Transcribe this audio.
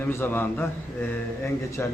Zamanında en geçerli.